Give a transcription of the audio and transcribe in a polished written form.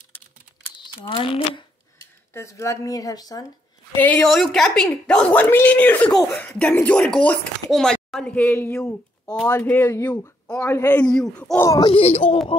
Son? Does Vladimir have son? Hey, yo, you capping? That was 1 million years ago. That means you're a ghost. Oh my. All hail you. All hail you. All hail you. All hail. Oh.